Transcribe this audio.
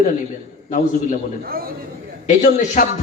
নেবেন। নাউজুবিল্লাহ বলেন। এই জন্য সাবধান।